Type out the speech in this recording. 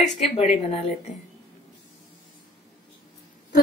इसके बड़े बना लेते हैं। तो।